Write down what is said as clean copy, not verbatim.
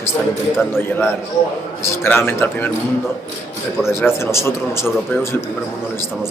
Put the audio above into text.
Que están intentando llegar desesperadamente al primer mundo y que por desgracia nosotros, los europeos, el primer mundo les estamos